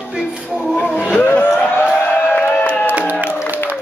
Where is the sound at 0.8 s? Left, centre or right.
Left.